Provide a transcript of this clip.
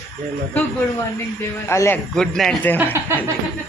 Good morning, જય. અલ્યા, good night. જય માતાજી.